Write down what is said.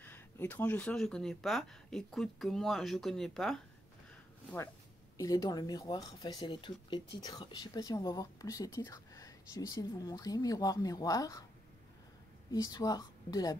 L'étrange sœur, je connais pas. Écoute que moi, je connais pas. Voilà. Il est dans le miroir. Enfin, c'est les titres. Je sais pas si on va voir plus les titres. Je vais essayer de vous montrer. Miroir, miroir. Histoire de la